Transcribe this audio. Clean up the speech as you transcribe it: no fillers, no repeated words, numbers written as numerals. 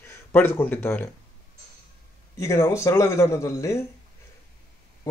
ಪಡೆದುಕೊಂಡಿದ್ದಾರೆ. ಈಗ ನಾವು ಸರಳ ವಿಧಾನದಲ್ಲಿ.